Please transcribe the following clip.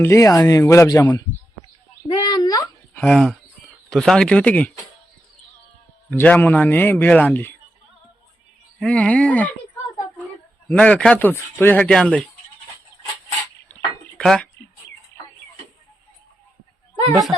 आणली आणि गुलाबजामुन. भेळ आणला. हा, तू सांगितली होती की जामुन आणि भेळ आणली. हे, हे. न खातोच, तुझ्यासाठी आणलंय, खा बस.